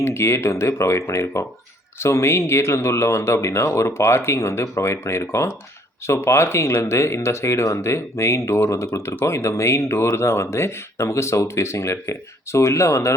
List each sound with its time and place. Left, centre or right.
0.0 s speech: left